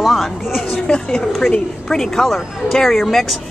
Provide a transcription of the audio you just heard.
Blonde. He's really a pretty, pretty color terrier mix.